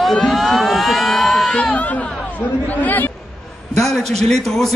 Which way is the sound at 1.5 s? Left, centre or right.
Centre.